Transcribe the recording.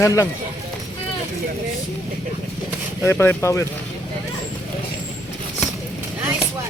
Yan lang. Ay, pala yung power. Nice one.